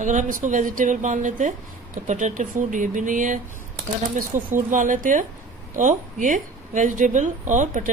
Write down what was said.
अगर हम इसको वेजिटेबल मान लेते हैं तो पोटैटो फूड ये भी नहीं है। अगर हम इसको फूड मान लेते हैं तो ये वेजिटेबल और।